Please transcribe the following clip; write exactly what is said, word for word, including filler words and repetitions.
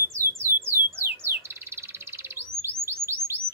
(no speech)